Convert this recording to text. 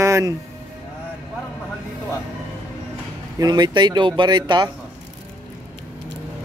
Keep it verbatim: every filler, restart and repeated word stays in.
Parang mahal dito ah. Yung may Taido, Bareta.